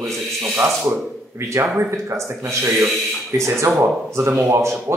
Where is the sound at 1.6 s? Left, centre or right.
Right.